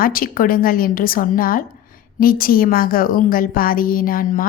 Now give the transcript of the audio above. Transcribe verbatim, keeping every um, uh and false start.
மாற்றிக் கொடுங்கள் என்று சொன்னால் நிச்சயமாக உங்கள் பாதையை நான்.